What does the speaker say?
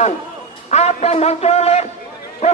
আপনার মন্ত্রণালয়ের।